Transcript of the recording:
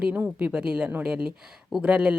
ಉಬ್ಬಿ ಬರಲಿಲ್ಲ ನೋಡಿ. ಅಲ್ಲಿ ಉಗ್ರಲ್ಲೆಲ್ಲ.